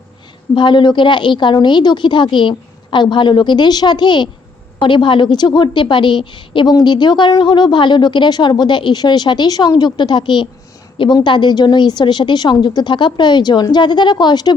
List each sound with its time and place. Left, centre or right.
0.5 s speech: left
4.8 s a woman's voice: left
6.7 s speech: left